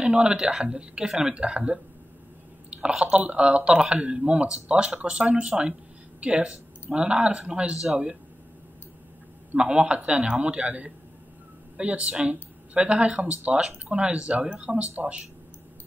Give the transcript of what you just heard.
انه أنا بدي أحلل، كيف أنا بدي أحلل؟ راح اضطر أحلل ال moment 16 ل cosine و sine. كيف؟ ما أنا عارف انه هاي الزاوية مع واحد ثاني عمودي عليه هي 90، فإذا هاي 15 بتكون هاي الزاوية 15.